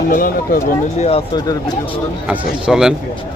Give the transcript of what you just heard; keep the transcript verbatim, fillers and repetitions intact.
একটা রনেলিয়া আছে, ওইটার ভিডিও করেন। আচ্ছা, চলেন।